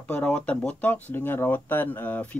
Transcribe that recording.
Rawatan botox dengan rawatan.